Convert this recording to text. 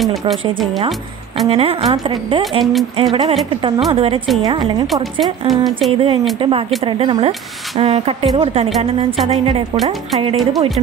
Single crochet ചെയ്യുക. അങ്ങനെ ആ ത്രെഡ് എവിടെ വരെ കിട്ടുന്നോ അതുവരെ ചെയ്യുക. അല്ലെങ്കിൽ കുറച്ച് ചെയ്ത് കഴിഞ്ഞിട്ട് ബാക്കി ത്രെഡ് നമ്മൾ കട്ട് ചെയ്ത് കൊടുത്താൽ മതി. കാരണം എന്താണെന്ന് വെച്ചാൽ അത് അതിന്റെ ഇടയിൽ കൂടെ ഹൈഡ് ചെയ്ത് പോയിട്ടുണ്ട്.